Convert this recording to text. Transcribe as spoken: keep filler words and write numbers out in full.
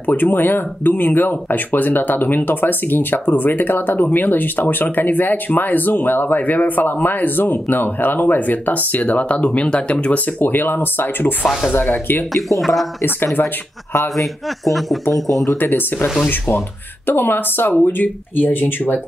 Pô, de manhã, domingão, a esposa ainda tá dormindo, então faz o seguinte, aproveita que ela tá dormindo, a gente tá mostrando canivete, mais um, ela vai ver, vai falar mais um. Não, ela não vai ver, tá cedo, ela tá dormindo, dá tempo de você correr lá no site do Facas H Q e comprar esse canivete Raven com o cupom CONDUTA D C pra ter um desconto. Então vamos lá, saúde, e a gente vai